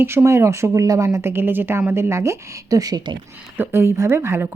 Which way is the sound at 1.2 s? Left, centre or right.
Right.